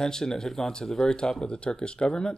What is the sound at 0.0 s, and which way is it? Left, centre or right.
Speech, centre.